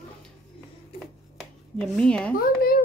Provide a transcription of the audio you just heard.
Yummy है।